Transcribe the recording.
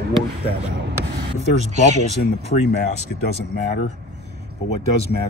Work that out. If there's bubbles in the pre-mask, it doesn't matter. But what does matter